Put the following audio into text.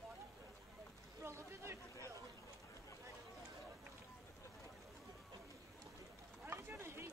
Bro, look at their drill. Why are they trying to hit each